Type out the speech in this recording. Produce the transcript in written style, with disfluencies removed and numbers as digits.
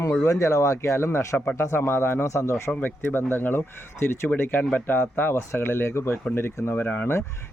മുഴുവൻ ചിലവാക്കിയാലും നഷ്ടപ്പെട്ട സമാധാനവും സന്തോഷവും വ്യക്തിബന്ധങ്ങളും തിരിച്ചു പിടിക്കാൻ പറ്റാത്ത അവസ്ഥകളിലേക്ക് പോയിക്കൊണ്ടിരിക്കുന്നവരാണ്.